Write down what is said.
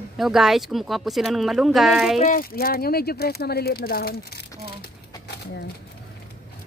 No guys, kumukuha po sila ng malunggay. Yung medyo fresh. Yan, yung medyo fresh na maliliit na dahon. Oo. Yan.